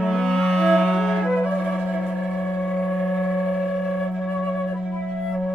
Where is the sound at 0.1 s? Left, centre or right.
Centre.